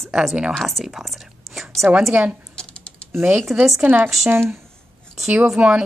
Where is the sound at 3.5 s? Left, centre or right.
Centre.